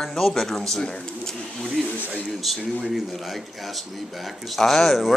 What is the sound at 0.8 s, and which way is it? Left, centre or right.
Speech, left.